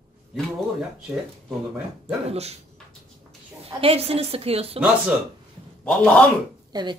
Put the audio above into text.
Limon olur ya şeye, dondurmaya, değil mi? Olur. Hepsini sıkıyorsun. Nasıl? Vallahi mı? Evet.